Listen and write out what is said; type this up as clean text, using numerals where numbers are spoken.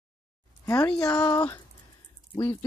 Howdy, y'all. We've